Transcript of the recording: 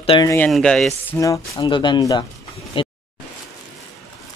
Terno yan guys, no? Ang gaganda.